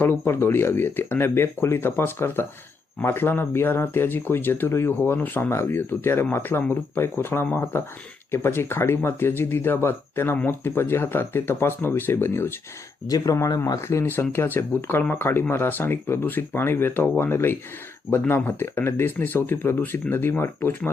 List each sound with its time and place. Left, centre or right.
0.0 s speech: left
13.1 s speech: left
13.8 s speech: left